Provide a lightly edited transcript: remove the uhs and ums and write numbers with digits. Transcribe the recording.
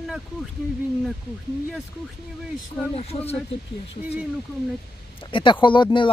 На кухню, він на кухню. Я з кухні вийшла у Коля, що це комнату, ти п'єш? Оце? і він у комнаті. Это холодный.